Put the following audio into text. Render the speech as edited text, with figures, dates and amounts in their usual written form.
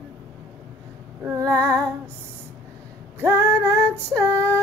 Last gonna turn.